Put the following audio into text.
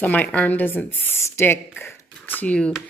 So my arm doesn't stick to